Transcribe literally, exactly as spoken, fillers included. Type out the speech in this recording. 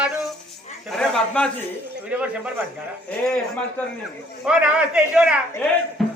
అరే బద్మాషి. వీడెవరు? శంబర్ బాస్ కాడా? ఏ head master నేను. ఓ నమస్తే, ఇజోరా. ఏ.